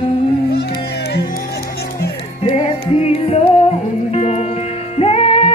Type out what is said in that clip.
De.